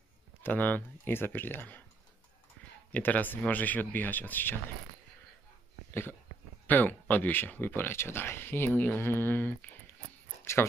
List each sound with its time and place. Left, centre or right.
0.4 s speech: left
2.9 s speech: left
6.7 s speech: left
10.4 s speech: left